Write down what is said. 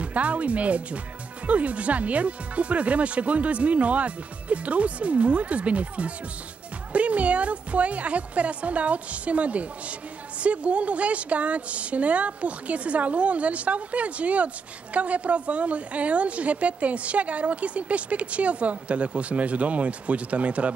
E médio. No Rio de Janeiro, o programa chegou em 2009 e trouxe muitos benefícios. Primeiro foi a recuperação da autoestima deles. Segundo, um resgate, né? Porque esses alunos, eles estavam perdidos, ficavam reprovando anos de repetência. Chegaram aqui sem perspectiva. O telecurso me ajudou muito, pude também trabalhar.